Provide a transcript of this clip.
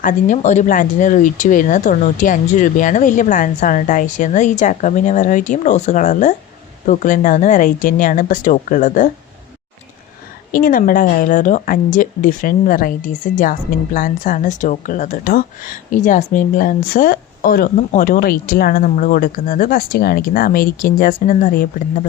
അതിനും ഒരു പ്ലാന്റിന് റേറ്റ് വരുന്നത് 95 രൂപയാണ്. വലിയ പ്ലാന്റ്സ് ആണ് കേട്ടോ അയച്ചു തരുന്നത്. ഈ ജാക്കോബിന വെറൈറ്റിയും റോസ് കളറിൽ പൂക്കളുണ്ടാകുന്ന വെറൈറ്റി തന്നെയാണ് ഇപ്പോൾ സ്റ്റോക്ക് ഉള്ളത്. ഇനി നമ്മുടെ കയ്യിലൊരു 5 different varieties Jasmine plants ആണ് സ്റ്റോക്ക് ഉള്ളത് കേട്ടോ. ഈ ജാസ്മിൻ പ്ലാന്റ്സ് ഓരോന്നും ഓരോ റേറ്റിലാണ് നമ്മൾ കൊടുക്കുന്നത്. ഫസ്റ്റ് കാണിക്കുന്ന അമേരിക്കൻ ജാസ്മിൻ എന്നറിയപ്പെടുന്ന